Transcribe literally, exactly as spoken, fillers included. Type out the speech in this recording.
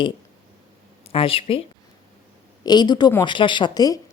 আসবে। এই দুটো মশলার সাথে।